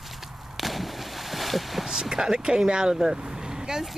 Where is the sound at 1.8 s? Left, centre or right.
Centre.